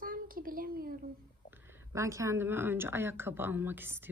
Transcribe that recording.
Ki bilemiyorum. Ben kendime önce ayakkabı almak istiyorum.